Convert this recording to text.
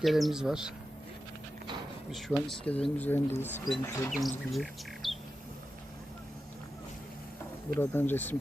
İskelemiz var. Biz şu an iskelenin üzerindeyiz. Görmüş olduğunuz gibi. Buradan resim.